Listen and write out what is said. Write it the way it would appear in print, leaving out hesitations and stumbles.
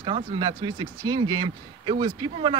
Wisconsin in that Sweet 16 game, it was people might not